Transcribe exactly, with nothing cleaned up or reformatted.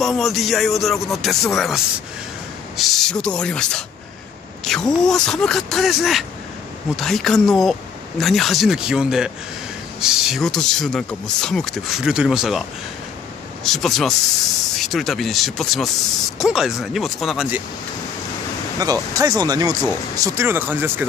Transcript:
ばんは、ディーアイオードラゴンの鉄でございます。仕事が終わりました。今日は寒かったですね。もう体感の何恥じぬ気温で、仕事中なんかもう寒くて震えておりましたが、出発します。一人旅に出発します。今回ですね、荷物こんな感じ。なんか大層な荷物を背負ってるような感じですけど。